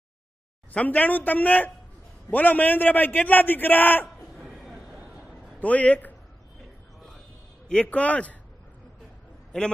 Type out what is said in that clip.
સમજાણું તમને? બોલો મહેન્દ્રભાઈ, કેટલા દીકરા? તો એક જ. એટલે.